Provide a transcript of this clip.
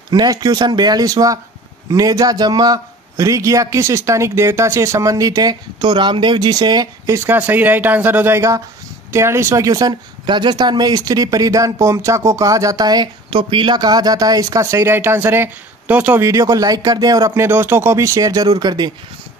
Next question 42वां, नेजा जम्मा रिगिया किस स्थानिक देवता से संबंधित है? तो रामदेव जी से है, इसका सही राइट आंसर हो जाएगा। 43वां क्वेश्चन, राजस्थान में स्त्री परिधान पोमचा को कहा जाता है? तो पीला कहा जाता है, इसका सही राइट आंसर है। दोस्तों वीडियो को लाइक कर दें और अपने दोस्तों को भी शेयर जरूर कर दें।